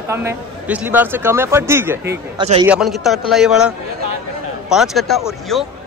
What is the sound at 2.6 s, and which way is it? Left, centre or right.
A man's voice, centre.